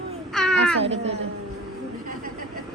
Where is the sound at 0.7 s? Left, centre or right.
Right.